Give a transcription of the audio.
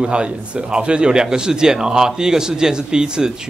它的颜色。好，所以有两个事件哦哈。第一个事件是第一次取。